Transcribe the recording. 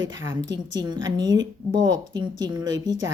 ถามจริง ๆ อันนี้บอกจริง ๆ เลยพี่จ๋า